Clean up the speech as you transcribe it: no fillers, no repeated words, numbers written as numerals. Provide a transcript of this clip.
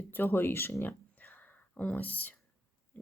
Цього рішення. Ось.